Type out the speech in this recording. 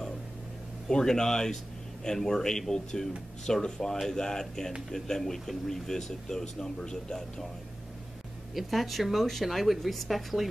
organized and we're able to certify that, and then we can revisit those numbers at that time. If that's your motion, I would respectfully